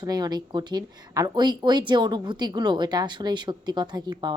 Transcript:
আসলেই অনেক কঠিন। আর ওই ওই যে অনুভূতিগুলো, এটা আসলেই সত্যি কথা কি পাওয়া।